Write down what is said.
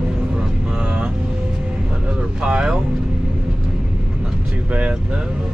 From that other pile. Not too bad though.